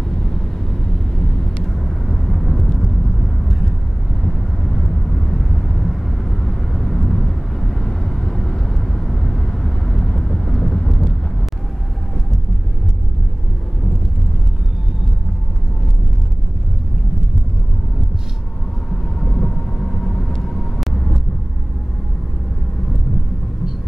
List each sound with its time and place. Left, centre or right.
0.1 s vehicle: centre
19.1 s vehicle: centre